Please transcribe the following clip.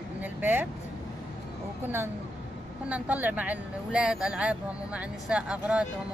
من البيت، وكنا نطلع مع الأولاد ألعابهم ومع النساء أغراضهم.